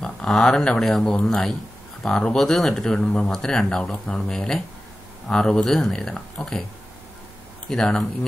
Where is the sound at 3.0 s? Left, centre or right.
Left.